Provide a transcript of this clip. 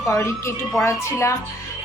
করিককে একটু পড়াচ্ছিলাম।